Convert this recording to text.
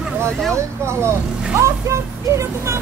Ô, seu filho de uma...